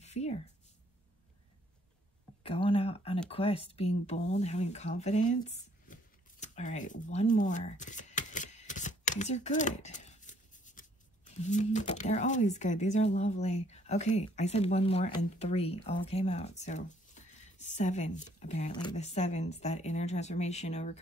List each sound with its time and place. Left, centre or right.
0.0 s a sound: centre
2.4 s speech: centre
6.4 s shuffling cards: centre
11.4 s speech: centre